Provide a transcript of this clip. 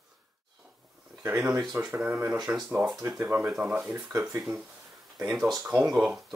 Ich erinnere mich zum Beispiel, einer meiner schönsten Auftritte war mit einer 11-köpfigen Band aus Kongo.